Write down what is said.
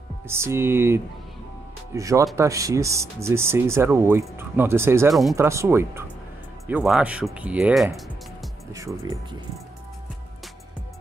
Esse JX1608, não, 1601-8. Eu acho que é, deixa eu ver aqui.